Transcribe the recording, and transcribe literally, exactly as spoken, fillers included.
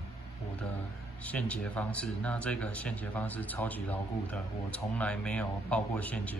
我的线结方式，那这个线结方式超级牢固的，我从来没有爆过线结。